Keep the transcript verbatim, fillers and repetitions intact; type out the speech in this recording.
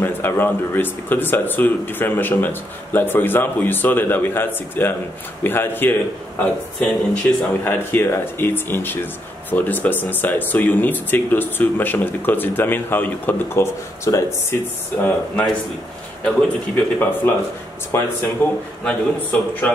Around the wrist, because these are two different measurements. Like for example, you saw that, that we had six, um, we had here at ten inches and we had here at eight inches for this person's size. So you need to take those two measurements because you determine how you cut the cuff so that it sits uh, nicely. You're going to keep your paper flat. It's quite simple. Now you're going to subtract.